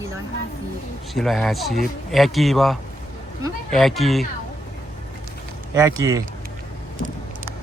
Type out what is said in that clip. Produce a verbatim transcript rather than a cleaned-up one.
สี่ร้อยห้าสิบ สี่ร้อยห้าสิบแอร์กีบ่ แอร์กี แอร์กี